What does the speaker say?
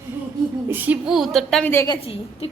শিপু, তোরটা আমি দেখেছি, তুই।